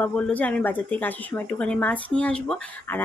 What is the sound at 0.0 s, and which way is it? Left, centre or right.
A woman's voice, centre.